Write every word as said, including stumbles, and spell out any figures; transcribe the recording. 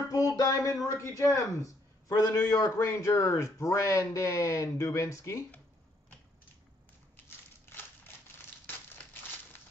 Triple Diamond Rookie Gems for the New York Rangers, Brandon Dubinsky.